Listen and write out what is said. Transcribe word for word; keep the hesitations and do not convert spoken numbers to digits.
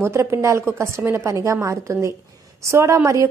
మూత్రపిండాలకు కష్టమైన పనిగా మారుతుంది. సోడా మరియు